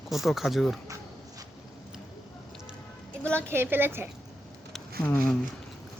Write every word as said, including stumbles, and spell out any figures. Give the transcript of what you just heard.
কত খাজুর। এগুলো খেয়ে ফেলেছে। হুম।